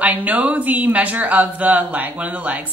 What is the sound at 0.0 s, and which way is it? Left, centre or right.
Speech, right.